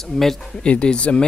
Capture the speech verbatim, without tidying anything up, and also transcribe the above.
It is a